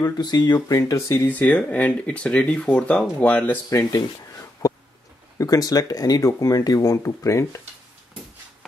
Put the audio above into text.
Able to see your printer series here, and it's ready for the wireless printing. You can select any document you want to print.